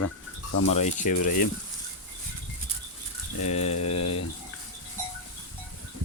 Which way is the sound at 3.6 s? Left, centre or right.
Left.